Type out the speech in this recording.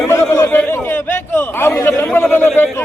ಬೇಕೇ ಬೇಕು. ಬೆಂಬಲ ಬೆಲೆ ಬೇಕು.